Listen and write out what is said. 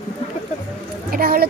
এটা হলো।